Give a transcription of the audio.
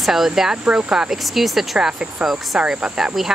So that broke off. Excuse the traffic, folks. Sorry about that. We